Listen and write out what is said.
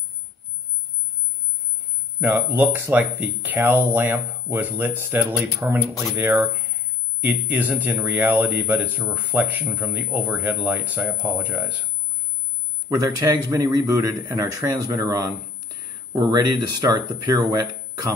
Now it looks like the cal lamp was lit steadily, permanently there. It isn't in reality, but it's a reflection from the overhead lights. I apologize. With our Tags Mini rebooted and our transmitter on, we're ready to start the Pirouette.